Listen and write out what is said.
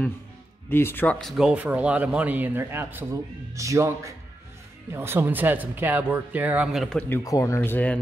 These trucks go for a lot of money and they're absolute junk. You know, someone's had some cab work there. I'm gonna put new corners in.